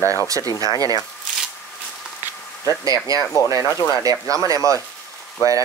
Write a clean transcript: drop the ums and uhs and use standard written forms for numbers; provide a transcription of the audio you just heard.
Đây hộp xích Dream Thái nha anh em. Rất đẹp nha, bộ này nói chung là đẹp lắm anh em ơi. Về.